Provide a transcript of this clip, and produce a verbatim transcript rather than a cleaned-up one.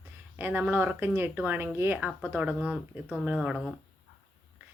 നമ്മൾ ഉറക്കം ഞെട്ടുവാണെങ്കിൽ അപ്പോൾ തുടങ്ങും, തുമ്മൽ തുടങ്ങും.